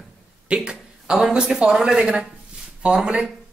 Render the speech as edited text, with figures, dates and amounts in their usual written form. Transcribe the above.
ठीक, अब हमको इसके फॉर्मूले देखना है। फॉर्मूले।